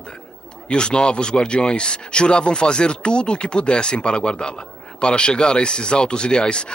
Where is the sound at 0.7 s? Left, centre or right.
Left.